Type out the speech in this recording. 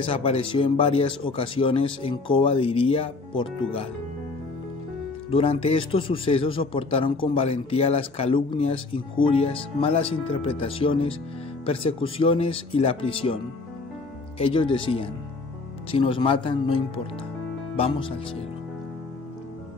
Desapareció en varias ocasiones en Cova de Iría, Portugal. Durante estos sucesos soportaron con valentía las calumnias, injurias, malas interpretaciones, persecuciones y la prisión. Ellos decían: si nos matan no importa, vamos al cielo.